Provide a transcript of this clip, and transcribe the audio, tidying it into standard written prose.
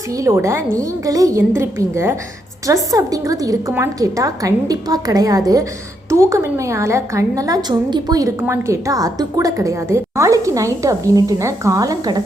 ஃபீலோட நீங்களே எந்திரிப்பீங்க. ஸ்ட்ரெஸ் அப்படிங்கிறது இருக்குமான்னு கேட்டால் கண்டிப்பாக கிடையாது. தூக்கமின்மையால் கண்ணெல்லாம் சொங்கி போய் இருக்குமான்னு கேட்டால் அது கூட கிடையாது. நாளைக்கு நைட்டு அப்படின்னுட்டுன்னு காலம்.